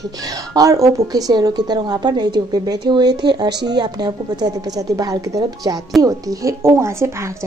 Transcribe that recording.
और वो भूखे शेरों की तरह वहाँ पर रेडी होकर बैठे हुए थे। अर्शी अपने आप को बचाते बचाते बाहर की तरफ जाती होती है, वो वहाँ से भाग।